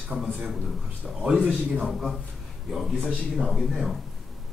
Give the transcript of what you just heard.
한번 세어보도록 합시다. 어디서 식이 나올까? 여기서 식이 나오겠네요.